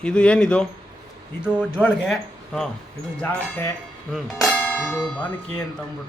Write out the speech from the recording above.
ಇದು ಏನಿದು? ಇದು ಜೋಳಿಗೆ. ಇದು ಜಾಗಟೆ. ಇದು ಬಾನಿಕೆ ಅಂತ ಅಂದ್ಬಿಟ್ಟು.